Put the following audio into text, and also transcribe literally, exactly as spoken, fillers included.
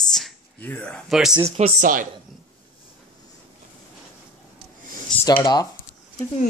Yeah. Versus Poseidon. Start off with